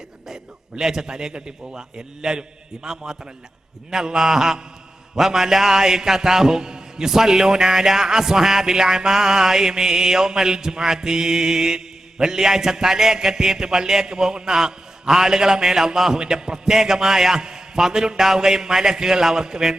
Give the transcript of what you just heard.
ഉണ്ടായിരുന്നു. വെള്ളിയാഴ്ച തലയെ കെട്ടി പോവുക എല്ലാവരും, ഇമാം മാത്രമല്ല. ഇന്നല്ലാഹ വമലായികതഹു യുസല്ലൂന അലാ അസ്ഹാബിൽ അമായിമി യൗമൽ ജുമുഅത്തി. വെള്ളിയാഴ്ച തലയെ കെട്ടിയിട്ട് പള്ളിയേക്ക് പോകുന്ന ആളുകളെ മേൽ അള്ളാഹുവിന്റെ പ്രത്യേകമായ ഫളിലുണ്ടാവുകയും മലക്കുകൾ അവർക്ക് വേണ്ടി.